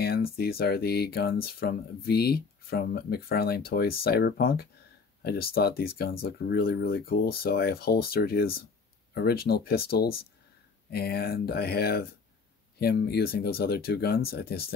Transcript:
These are the guns from V from McFarlane Toys Cyberpunk. I just thought these guns looked really, really cool. So I have holstered his original pistols, and I have him using those other two guns. I just